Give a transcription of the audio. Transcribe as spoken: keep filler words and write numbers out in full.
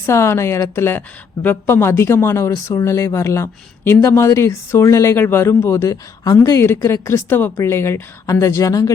லேசான இடத்துல வெப்பம் அதிகமான ஒரு சூழ்நிலை வரலாம். இந்த மாதிரி சூழ்நிலைகள் வரும்போது அங்கே இருக்கிற கிறிஸ்தவ பிள்ளைகள் அந்த ஜனங்கள்.